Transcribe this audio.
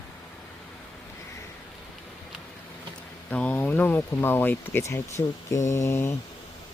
너무너무 고마워. 이쁘게 잘 키울게.